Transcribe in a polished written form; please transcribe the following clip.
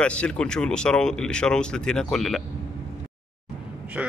السلك ونشوف الإشارة وصلت هناك ولا لا. شغل.